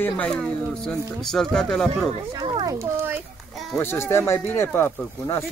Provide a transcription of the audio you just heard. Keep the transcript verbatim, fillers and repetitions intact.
Mai sunt săltate la probă. O să stea mai bine pe apă, cu nasul.